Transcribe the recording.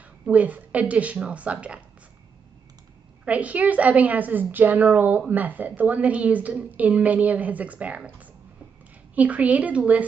with additional subjects. Right, here's Ebbinghaus's general method, the one that he used in many of his experiments. He created lists